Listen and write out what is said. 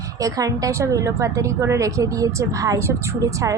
এখানটায় সব এলোপাতাড়ি করে রেখে দিয়েছে ভাই, সব ছুঁড়ে ছাড়।